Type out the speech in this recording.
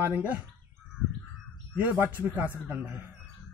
मारेंगे। ये वक्ष विकासक दंड है।